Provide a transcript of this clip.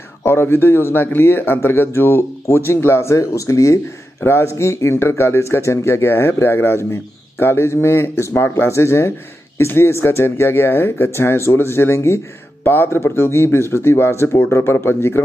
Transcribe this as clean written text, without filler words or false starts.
और अभ्युदय योजना के लिए अंतर्गत जो कोचिंग क्लास है उसके लिए राजकीय इंटर कॉलेज का चयन किया गया है प्रयागराज में। कॉलेज में स्मार्ट क्लासेज हैं, इसलिए इसका चयन किया गया है। कक्षाएं 16 से चलेंगी। पात्र प्रतियोगी बृहस्पतिवार से पोर्टल पर पंजीकरण।